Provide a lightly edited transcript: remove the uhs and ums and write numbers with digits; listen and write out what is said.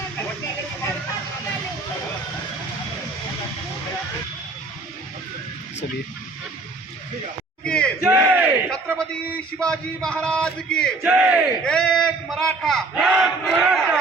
चलिए. छत्रपती शिवाजी महाराज की. एक मराठा.